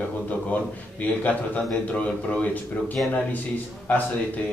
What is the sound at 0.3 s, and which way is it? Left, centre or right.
A man's voice, left.